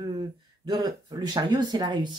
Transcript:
Le chariot, c'est la réussite.